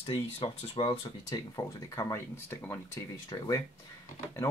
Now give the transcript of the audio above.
SD slots as well, so if you're taking photos with your camera, you can stick them on your TV straight away. And